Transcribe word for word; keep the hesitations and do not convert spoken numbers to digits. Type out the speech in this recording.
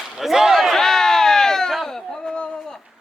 나이스! 봐봐, 봐봐, 봐봐.